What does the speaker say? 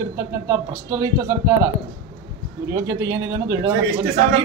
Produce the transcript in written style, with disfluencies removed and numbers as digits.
ಇರ್ತಕ್ಕಂಥ ಭ್ರಷ್ಟರಹಿತ ಸರ್ಕಾರ, ಇವ್ರ ಯೋಗ್ಯತೆ ಏನಿದೆ ಅನ್ನೋದು.